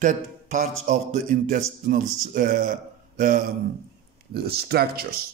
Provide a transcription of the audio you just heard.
That parts of the intestinal structures.